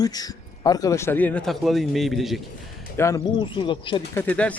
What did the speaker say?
3. Arkadaşlar yerine taklalı inmeyi bilecek. Yani bu unsurda kuşa dikkat ederseniz.